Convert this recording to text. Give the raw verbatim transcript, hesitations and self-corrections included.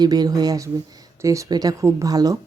বের হয়ে আসবে। তো স্প্রেটা খুব ভালো।